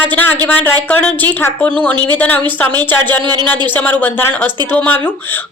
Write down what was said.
સમાજના આગેવાન રાયકરણજી ઠાકોરનું નિવેદન આવ્યું સામે. 4 જાન્યુઆરીના દિવસે અમારું બંધારણ અસ્તિત્વમાં આવ્યું.